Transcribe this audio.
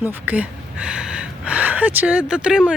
Висновки. А чи дотримуєшся?